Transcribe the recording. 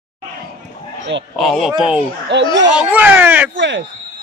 Oh, what a ball. Oh, ref! Ref!